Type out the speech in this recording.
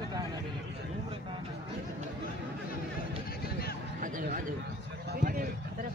ᱟᱡ ᱟᱭᱳ, ᱟᱡ ᱟᱭᱳ᱾